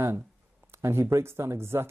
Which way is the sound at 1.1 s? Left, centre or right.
Right.